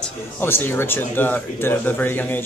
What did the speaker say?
Obviously, Richard did it at a very young age.